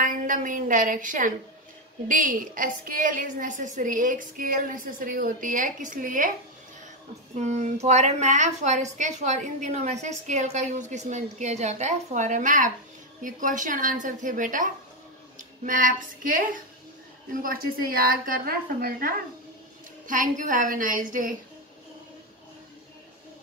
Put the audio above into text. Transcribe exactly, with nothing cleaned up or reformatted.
In the main direction. D, a scale is necessary. एक scale necessary होती है किस लिए? For a map, for a sketch, for इन तीनों में से स्केल का यूज किस में किया जाता है? For a map. ये क्वेश्चन आंसर थे बेटा मैप्स के, इनको अच्छे से याद करना, समझना। Thank you, have a nice day.